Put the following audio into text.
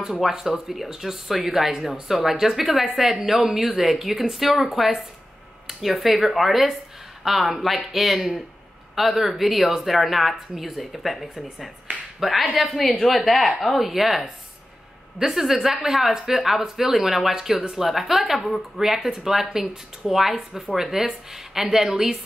To watch those videos, just so you guys know. So like, just because I said no music, you can still request your favorite artist like in other videos that are not music, if that makes any sense. But I definitely enjoyed that. Oh yes. This is exactly how I was feeling when I watched Kill This Love. I feel like I've reacted to Blackpink twice before this, and then Lisa.